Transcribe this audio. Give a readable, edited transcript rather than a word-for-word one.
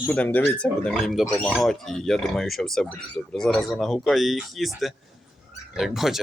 Будемо дивитися, будемо їм допомагати, і я думаю, що все буде добре. Зараз вона гукає їх їсти. Як бачите.